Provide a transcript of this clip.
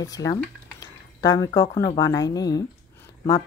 ছিলাম, তো আমি কখনো বানাইনি। মাত্র।